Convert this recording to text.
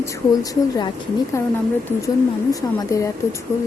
ঝোল ঝোল রাখিনি, কারণ আমরা দুজন মানুষ, আমাদের এত ঝোল।